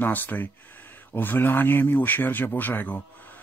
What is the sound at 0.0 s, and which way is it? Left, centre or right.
Speech, left.